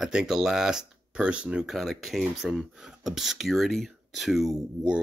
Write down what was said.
I think the last person who kind of came from obscurity to